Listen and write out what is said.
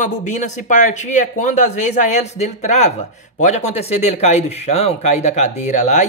Bobina se partir é quando às vezes a hélice dele trava. Pode acontecer dele cair do chão, cair da cadeira lá.